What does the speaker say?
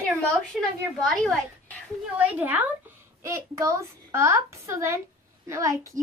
Your motion of your body, like when you lay down, it goes up, so then like you.